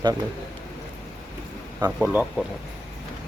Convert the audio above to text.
แป๊บนึงปลดล็อกกดครับ